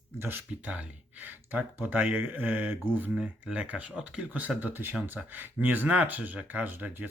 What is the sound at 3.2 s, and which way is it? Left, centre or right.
Speech, centre.